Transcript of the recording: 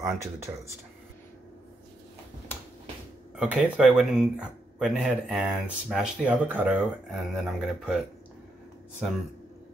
Onto the toast. Okay, so I went ahead and smashed the avocado, and then I'm gonna put some